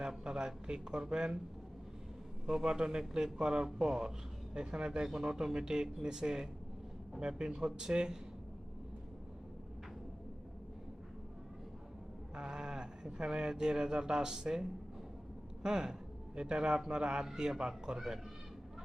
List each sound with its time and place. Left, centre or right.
0.3 s speech: centre
2.5 s speech: centre
12.4 s speech: right